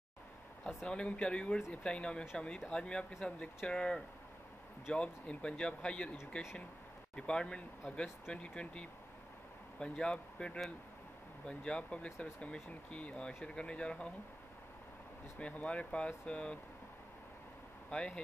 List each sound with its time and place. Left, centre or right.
0.8 s speech: centre
15.3 s speech: left
17.8 s speech: centre